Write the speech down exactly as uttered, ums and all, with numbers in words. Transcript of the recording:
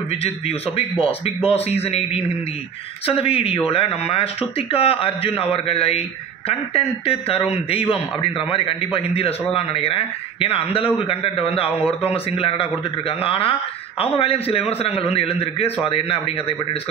Vijith view. So Bigg Boss Bigg Boss season eighteen Hindi. So அந்த வீடியோவில் நம்ம ஸ்ருதிகா அர்ஜுன் அவர்களை கண்டென்ட்டு தரும் தெய்வம் அப்படின்ற மாதிரி கண்டிப்பாக ஹிந்தியில் சொல்லலாம்னு நினைக்கிறேன். ஏன்னா அந்தளவுக்கு கண்டென்ட்டை வந்து அவங்க ஒருத்தவங்க சிங்கிள் ஹேண்டடாக கொடுத்துட்ருக்காங்க. ஆனால் அவங்க மேலேயும் சில விமர்சனங்கள் வந்து எழுந்திருக்கு. ஸோ அது என்ன அப்படிங்கிறதை பற்றி டிஸ்கஸ்.